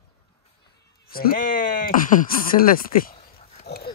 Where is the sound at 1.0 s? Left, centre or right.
Left.